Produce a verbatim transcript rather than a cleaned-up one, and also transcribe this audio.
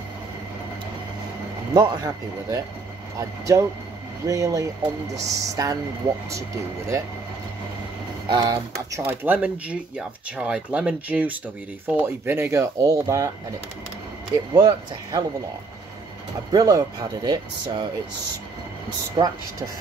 I'm not happy with it. I don't really understand what to do with it. Um, I've tried lemon juice. Yeah, I've tried lemon juice, W D forty, vinegar, all that, and it it worked a hell of a lot. I Brillo padded it, so it's scratched to